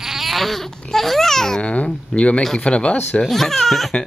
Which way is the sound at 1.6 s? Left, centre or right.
Left.